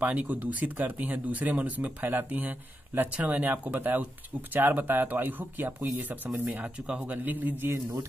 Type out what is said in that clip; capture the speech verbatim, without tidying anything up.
पानी को दूषित करती हैं, दूसरे मनुष्य में फैलाती हैं। लक्षण मैंने आपको बताया, उपचार बताया। तो I hope कि आपको ये सब समझ में आ चुका होगा। लिख लीजिए, नोट।